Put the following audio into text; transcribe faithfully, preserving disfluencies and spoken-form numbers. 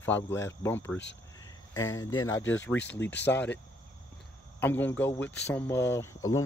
Fiberglass bumpers. And then I just recently decided I'm gonna go with some uh, aluminum.